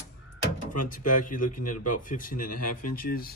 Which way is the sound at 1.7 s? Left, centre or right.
Left.